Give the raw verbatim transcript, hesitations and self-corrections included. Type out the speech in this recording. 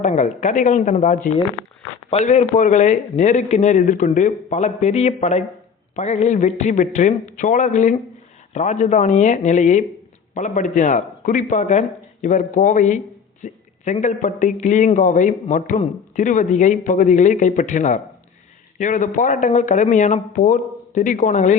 போராட்டங்கள். கரிகாலன் தனது ஆட்சியில் பல்வேறு போர்களை நேருக்கு நேர் எதிர்கொண்டு பல பெரிய படை பகைகளில் வெற்றி பெற்று சோழர்களின் ராஜதானிய நிலையை பலப்படுத்தினார். குறிப்பாக இவர் கோவை, செங்கல்பட்டு, கிளியங்கோவை மற்றும் திருவதிகை பகுதிகளை கைப்பற்றினார். இவரது போராட்டங்கள் கடுமையான போர் திரிகோணங்களில்.